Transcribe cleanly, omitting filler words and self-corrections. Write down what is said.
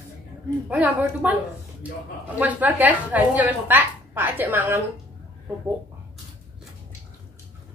Wah, nyampe itu, Bang. Wes guys, ini wis entek, Pak Cek mangan kerupuk.